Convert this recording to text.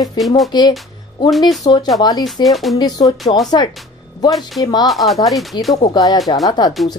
फिल्मों के 1944 से 1964 वर्ष के मां आधारित गीतों को गाया जाना था।